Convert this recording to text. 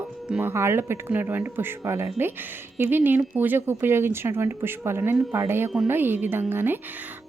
హాల్లో పెట్టుకున్నటువంటి పుష్పాలండి. ఇవి నేను పూజకు ఉపయోగించినటువంటి పుష్పాలు. నేను పడేయకుండా ఈ విధంగానే.